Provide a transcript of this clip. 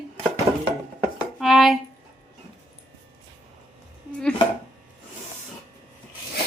আয়।